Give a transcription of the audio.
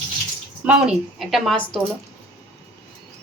মামনি, একটা মাছ তোলো।